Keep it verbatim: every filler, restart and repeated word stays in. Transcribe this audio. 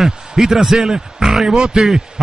Y tras el rebote.